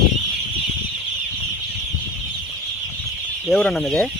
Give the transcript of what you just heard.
ఏ ఊరన్నా మీది?